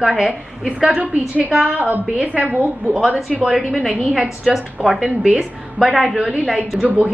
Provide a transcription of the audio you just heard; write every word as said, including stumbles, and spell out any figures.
का है। इसका जो पीछे का बेस है वो बहुत अच्छी क्वालिटी में नहीं है, it's just cotton base, but I really like जो।